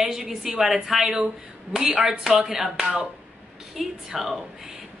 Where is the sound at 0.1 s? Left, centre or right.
Centre.